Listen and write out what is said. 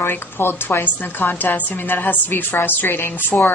Roik pulled twice in the contest. I mean, that has to be frustrating for